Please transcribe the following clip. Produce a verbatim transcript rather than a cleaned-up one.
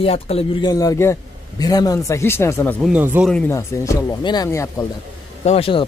Niyat qilib yurganlarga beraman desa hech narsa emas. Bundan zo'rini minasiz inshaalloh. Men ham niyat qildim. Bitta mashina.